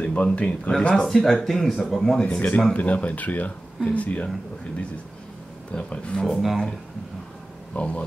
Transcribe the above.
The important thing is The last hit, I think, is about more than 6 months ago. 29.3, you can see, okay, this is 29.4. No. Okay. Normal.